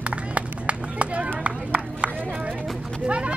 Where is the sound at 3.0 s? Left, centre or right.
Right.